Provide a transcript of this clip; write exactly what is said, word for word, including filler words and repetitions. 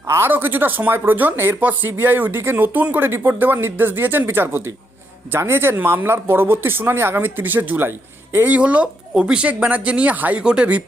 আরও কিছুটা সময় প্রয়োজন। এরপর সিবিআই ইডিকে নতুন করে রিপোর্ট দেওয়ার নির্দেশ দিয়েছেন বিচারপতি। জানিয়েছেন, মামলার পরবর্তী শুনানি আগামী তিরিশে জুলাই। এই হলো অভিষেক ব্যানার্জি নিয়ে হাইকোর্টের।